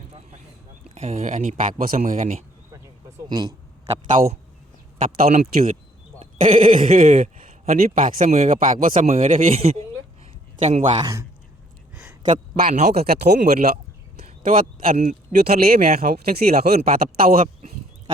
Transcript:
เอออันนี้ปากบ่เสมอกันนี่ นี่ ตับเต่า ตับเต่าน้ำจืด เอออันนี้ปากเสมอกับปากบ่เสมอเด้อพี่ จังหวะ ก็บ้านเขากับกระทงหมดแล้ว แต่ว่าอันอยู่ทะเลแหม่เขาจังซี่ล่ะเขาเอิ้นปลาตับเต่าครับ